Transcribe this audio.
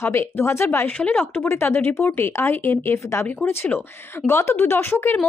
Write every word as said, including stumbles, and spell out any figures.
হবে। দু হাজার বাইশ সালের অক্টোবরে তাদের রিপোর্টে আইএমএফ দাবি করেছিল, গত দুই দশকের।